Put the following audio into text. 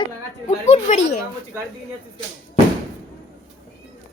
পুটপুট বেরিয়ে।